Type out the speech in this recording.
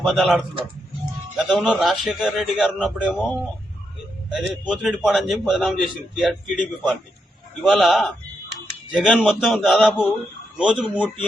అబద్ధాలు ఆడుతున్నారు. గతంలో రాజశేఖర్ రెడ్డి గారు ఉన్నప్పుడేమో అదే పోతిరెడ్డిపాడు అని చెప్పి బదనాం చేసింది టీడీపీ పార్టీ. ఇవాళ జగన్ మొత్తం దాదాపు రోజుకు 3